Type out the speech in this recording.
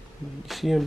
Ici.